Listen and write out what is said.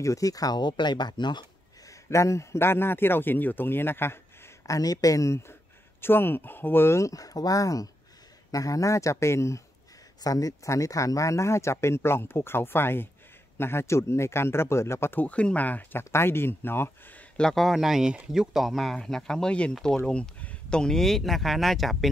อยู่ที่เขาปลายบัตรเนาะ ด้านหน้าที่เราเห็นอยู่ตรงนี้นะคะ อันนี้เป็น ช่วงเวิ้งว่าง นะคะน่าจะเป็น สันนิษฐานว่าน่าจะเป็นปล่องภูเขาไฟ นะคะจุดในการระเบิดและปะทุขึ้นมาจากใต้ดินเนาะแล้วก็ในยุคต่อมานะคะเมื่อเย็นตัวลงตรงนี้นะคะน่าจะเป็น